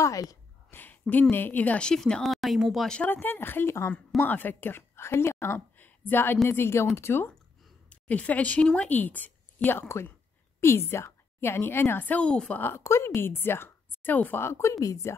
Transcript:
فاعل. قلنا إذا شفنا I مباشرة أخلي am، ما أفكر، أخلي am زائد نزل going to. الفعل شنو؟ eat، يأكل، بيتزا، يعني أنا سوف أكل بيتزا، سوف أكل بيتزا.